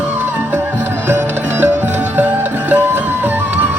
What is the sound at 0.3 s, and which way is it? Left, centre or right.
Music, right.